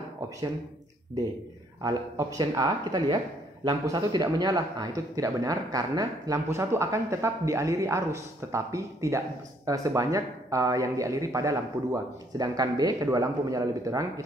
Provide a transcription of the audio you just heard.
Option D. Option A kita lihat lampu 1 tidak menyala. Nah, itu tidak benar karena lampu 1 akan tetap dialiri arus, tetapi tidak sebanyak yang dialiri pada lampu 2. Sedangkan B, kedua lampu menyala lebih terang, itu